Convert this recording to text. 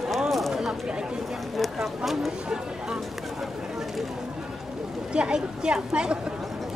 ជាអីជាម៉េច?